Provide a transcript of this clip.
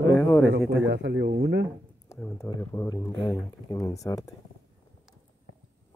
Pobrecita. Pues ya salió una. Todavía puedo brincar y aquí que me ensarte.